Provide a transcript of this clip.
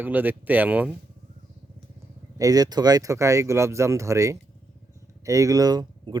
এগুলো দেখতে এমন, এই যে থোকায় থোকায় গোলাপজাম ধরে, এইগুলো।